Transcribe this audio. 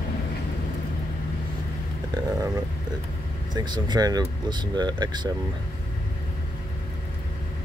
It thinks I'm trying to listen to XM.